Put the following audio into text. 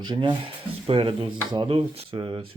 Спереду, ззаду. Це.